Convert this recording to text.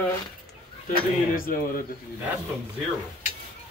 30 minutes la war a def lii. That's from zero.